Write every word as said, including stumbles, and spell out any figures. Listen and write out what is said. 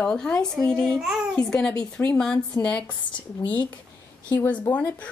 Hi, sweetie. He's gonna be three months next week. He was born a